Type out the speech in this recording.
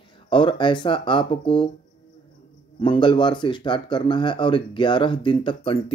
और ऐसा आपको मंगलवार से स्टार्ट करना है और 11 दिन तक।